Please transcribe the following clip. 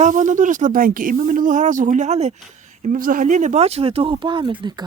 Та воно дуже слабеньке. І ми минулого разу гуляли, і ми взагалі не бачили того пам'ятника.